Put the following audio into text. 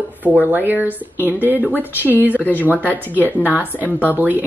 4 layers, ended with cheese because you want that to get nice and bubbly.